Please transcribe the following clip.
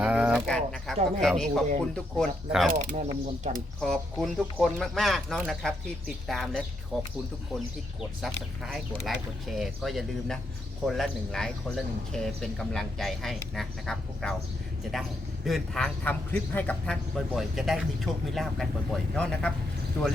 บ กันนะครับ เจ้าแม่ ก็แค่นี้ขอบคุณทุกคน แล้วก็แม่นมนวลจันทร์ ขอบคุณทุกคนมากๆเนาะนะครับ ที่ติดตามและขอบคุณทุกคนที่กด Subscribe กดไลค์กดแชร์ก็อย่าลืมนะ คนละ1ไลค์คนละ1แชร์เป็นกำลังใจให้นะครับ พวกเราจะได้เดินทางทำคลิปให้กับท่านบ่อยๆ จะได้มีโชคมีลาภกันบ่อยๆเนาะนะครับตัว